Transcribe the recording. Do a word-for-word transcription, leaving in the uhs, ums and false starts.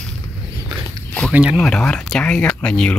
Có cái nhánh ngoài đó, đó trái rất là nhiều.